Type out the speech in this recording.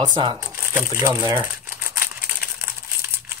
Let's not jump the gun there.